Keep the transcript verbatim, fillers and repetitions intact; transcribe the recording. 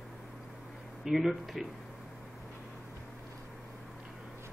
Unit three.